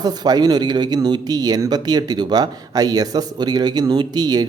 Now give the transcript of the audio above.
SS 5-ന് ഒരു കിലോയ്ക്ക് 188 രൂപ. ISS ഒരു കിലോയ്ക്ക് 100.